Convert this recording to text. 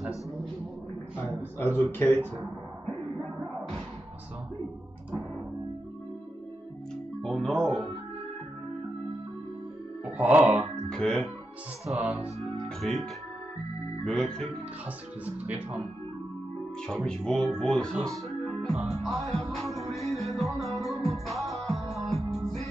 Heißt Also Kälte. Achso. Oh no. Oha. Okay. Was ist das? Krieg? Bürgerkrieg? Krass, wie die das gedreht haben. Ich frage mich, wo das ist. Ah.